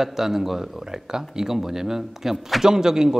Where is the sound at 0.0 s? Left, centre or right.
Centre.